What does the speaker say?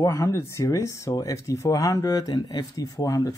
400 series, so FD400 and FD400